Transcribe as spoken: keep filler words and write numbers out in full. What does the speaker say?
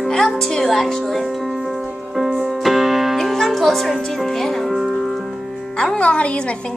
I have two, actually. You can come closer and see the piano. I don't know how to use my fingers.